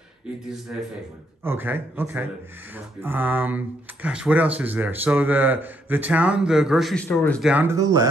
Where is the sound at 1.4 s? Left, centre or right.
Centre.